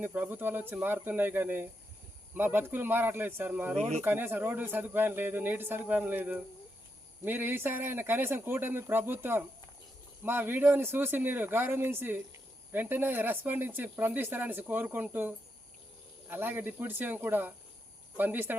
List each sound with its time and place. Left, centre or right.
0.0 s speech: right